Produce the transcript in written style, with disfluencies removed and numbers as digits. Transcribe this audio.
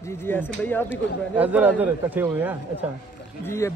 जी, ऐसे भाई आप भी कुछ इधर इधर इकट्ठे हुए हैं। अच्छा। जी।